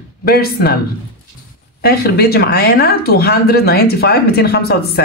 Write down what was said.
Personal. آخر page معانا 295، 295.